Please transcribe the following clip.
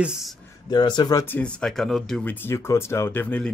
There are several things I cannot do with YouCut that I'll definitely